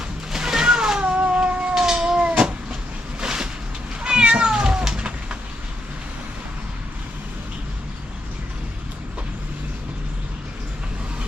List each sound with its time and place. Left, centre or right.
0.3 s cat: centre
1.7 s cat: centre
3.2 s a sound: centre
4.0 s cat: right